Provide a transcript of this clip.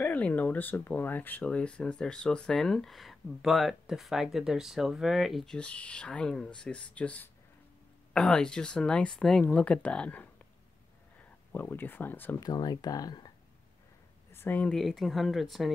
Barely noticeable actually, since they're so thin, but the fact that they're silver, it just shines. It's just, oh, it's just a nice thing. Look at that. Where would you find something like that? It's saying the 1800s.